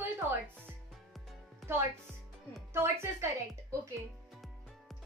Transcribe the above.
Thoughts. Thoughts. Thoughts is correct. Okay.